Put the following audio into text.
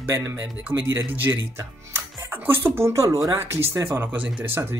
come dire, digerita. A questo punto allora Clistene fa una cosa interessante,